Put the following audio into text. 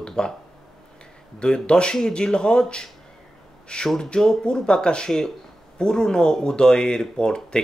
খুতবা। 10ই জিলহজ সূর্য পূর্বাকাশে পূর্ণ উদয়ের পর থেকে।